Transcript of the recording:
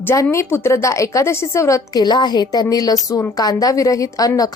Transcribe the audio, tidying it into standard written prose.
ज्यांनी पुत्रदा एकादशीचं व्रत केलं आहे त्यांनी लसूण कांदा विरहित अन्न.